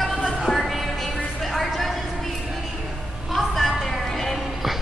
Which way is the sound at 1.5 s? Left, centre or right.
Centre.